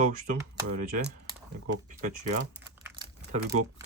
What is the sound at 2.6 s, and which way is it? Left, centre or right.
Crumpling, centre.